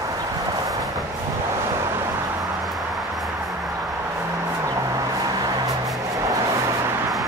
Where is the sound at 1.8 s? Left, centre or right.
Right.